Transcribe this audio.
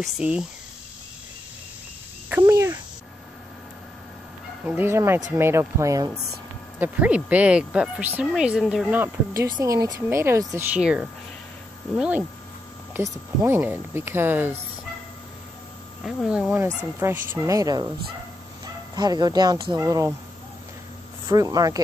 See? Come here. These are my tomato plants. They're pretty big, but for some reason they're not producing any tomatoes this year. I'm really disappointed because I really wanted some fresh tomatoes. I had to go down to the little fruit market.